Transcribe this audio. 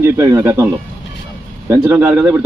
చెప్పాడు గతంలో. పెంచడం కాదు కదా, ఇప్పుడు.